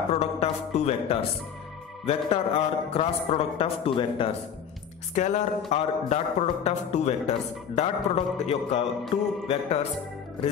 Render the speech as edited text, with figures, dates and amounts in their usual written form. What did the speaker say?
Product of two vectors, vector or cross product of two vectors, scalar or dot product of two vectors. Dot product యొక్క two vectors.